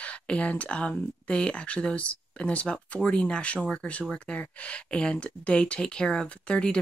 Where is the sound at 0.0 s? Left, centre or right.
Left.